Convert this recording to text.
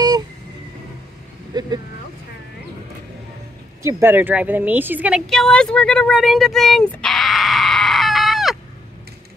You're better driver than me. She's gonna kill us. We're gonna run into things. Ah!